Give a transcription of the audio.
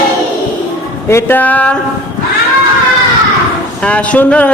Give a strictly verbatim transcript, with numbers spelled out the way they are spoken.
এটা? হ্যাঁ, সুন্দর।